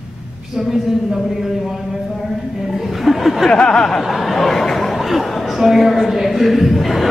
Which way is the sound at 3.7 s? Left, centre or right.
Centre.